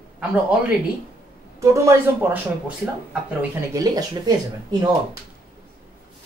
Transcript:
আমরা already tautomerism পড়ার সময় পড়ছিলাম, আপনারা ওইখানে গেলেই আসলে পেয়ে যাবেন। ইনল।